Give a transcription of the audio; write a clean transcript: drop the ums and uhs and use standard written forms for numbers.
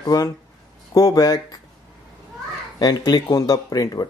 One, go back and click on the print button.